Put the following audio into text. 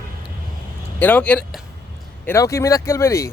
এরাও কি মিরাক্কেল বেরি?